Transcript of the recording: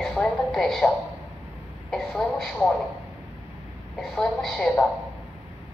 29, 28, 27.